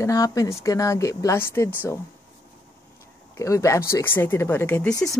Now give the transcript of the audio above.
Gonna happen? It's gonna get blasted. So, okay, but I'm so excited about it, guys. This is